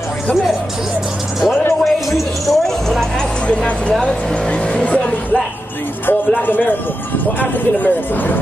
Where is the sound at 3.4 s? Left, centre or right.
Left.